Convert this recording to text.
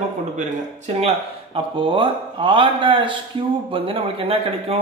கொண்டு போயிருங்க, சரிங்களா? அப்போது R dash cube வந்து நம்மளுக்கு என்ன கிடைக்கும்?